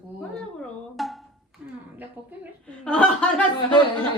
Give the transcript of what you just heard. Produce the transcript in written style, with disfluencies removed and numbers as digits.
그래 그럼. 응, 내가 걱정했어. 알았어.